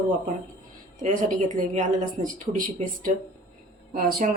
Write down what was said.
करू आपण. त्याच्यासाठी घेतलं मी आलं लसणाची थोडीशी पेस्ट, शेंगदाणा.